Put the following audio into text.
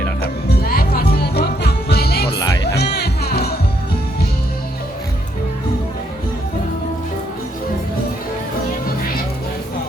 นะครับ และขอเชิญพบกับหมายเลข คนหลายครับ 5ค่ะ